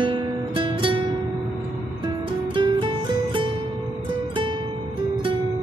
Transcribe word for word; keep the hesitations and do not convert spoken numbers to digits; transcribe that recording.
(no speech)